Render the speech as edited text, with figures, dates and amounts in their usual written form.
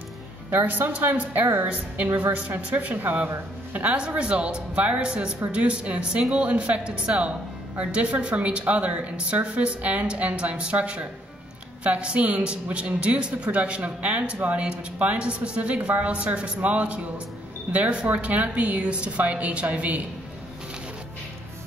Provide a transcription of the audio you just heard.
There are sometimes errors in reverse transcription, however, and as a result, viruses produced in a single infected cell are different from each other in surface and enzyme structure. Vaccines, which induce the production of antibodies which bind to specific viral surface molecules, therefore cannot be used to fight HIV.